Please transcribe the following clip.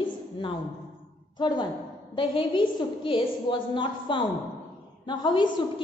Noun. Third one, the heavy suitcase was not found. Now how is suitcase?